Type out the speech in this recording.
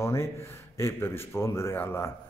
E per rispondere alla